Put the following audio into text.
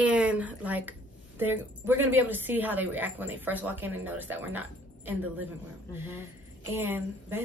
And like, we're gonna be able to see how they react when they first walk in and notice that we're not in the living room. And